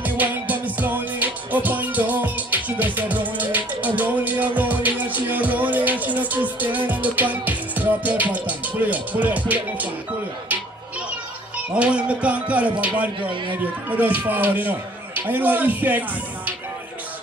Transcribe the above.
Me wine for me slowly, up and down. She just a rollie, a rollie, a rollie, and she a rollie, and she no Christian on the pan. Yo, play pattern, pull it up, pull it up, pull it up, pull it up. I want to can't call up a bad girl in here. I just forward, you know. And you know effects.